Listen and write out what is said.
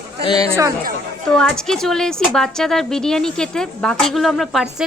চল। তো আজকে চলে এসেছি বাচ্চাদের বিরিয়ানি খেতে, বাকিগুলো আমরা পার্সেল।